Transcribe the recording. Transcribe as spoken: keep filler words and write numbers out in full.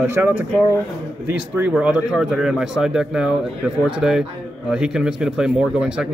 Uh, shout out to Carl. These three were other cards that are in my side deck now before today. Uh, he convinced me to play more going second.